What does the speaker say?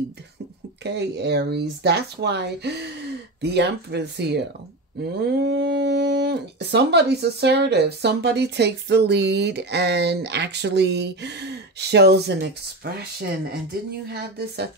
Okay, Aries. That's why the Empress here. Somebody's assertive. Somebody takes the lead and actually shows an expression. And didn't you have this at